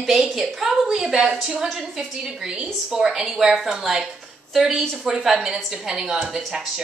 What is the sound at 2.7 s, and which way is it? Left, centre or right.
A woman's voice, centre.